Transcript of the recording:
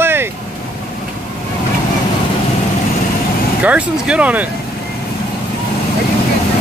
Way. Carson's good on it.